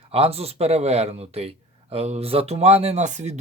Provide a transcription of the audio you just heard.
Ансус перевернутий. Затуманена свідомість.